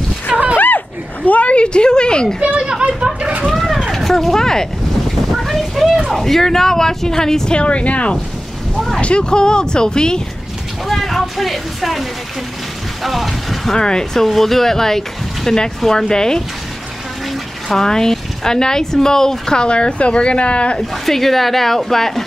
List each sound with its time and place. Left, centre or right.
0.6 s a sound: left
2.4 s a child's voice: right
3.5 s vehicle: centre
5.3 s a sound: centre
6.1 s speech: centre
7.5 s speech: left
8.7 s a sound: centre
9.0 s speech: left
10.9 s speech: centre
13.0 s a sound: centre
13.7 s speech: centre
14.2 s speech: centre
17.6 s speech: centre; by 20.8 s left
20.9 s speech: centre